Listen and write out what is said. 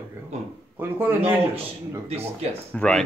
うん。これこれ燃料。 No, this gas. Right.